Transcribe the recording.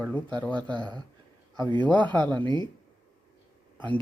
వాళ్ళు తర్వాత ఆ వివాహాలని.